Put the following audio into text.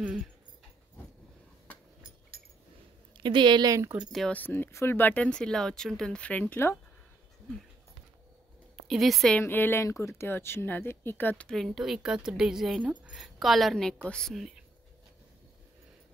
ఇది ఏ లైన్ కుర్తీ వస్తుంది. Full buttons ఇలా వచ్చి ఉంటుంది ఫ్రంట్లో. ఇది సేమ్ ఏ line kurti వచ్చిన్నది. Ikat print, ikat design, collar neck వస్తుంది.